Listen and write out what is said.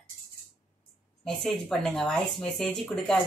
Message பண்ணுங்க, voice message கொடுக்காதீங்க.